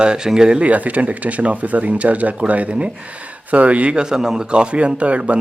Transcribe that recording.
ಶೃಂಗೇರಿಯಲ್ಲಿ assistant extension officer incharge ಆಗಿ ಕೂಡ ಇದ್ದೀನಿ. ಸೊ ಈಗ ಸರ್, ನಮ್ಮದು ಕಾಫಿ ಅಂತ ಹೇಳಿ ಬಂದ.